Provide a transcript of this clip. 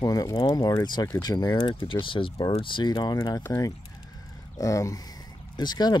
One at Walmart, it's like a generic that just says birdseed on it, I think. It's got a